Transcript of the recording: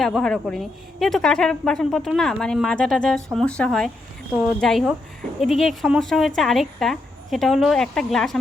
ব্যবহারও করিনি, যেহেতু কাঁসার বাসনপত্র না, মানে মাজা টাজার সমস্যা হয়। তো যাই হোক, এদিকে সমস্যা হয়েছে আরেকটা, সেটা হলো একটা গ্লাস।